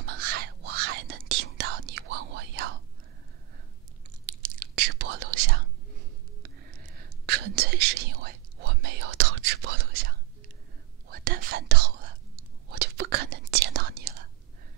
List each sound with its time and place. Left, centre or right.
0.0 s whispering: right
4.3 s whispering: right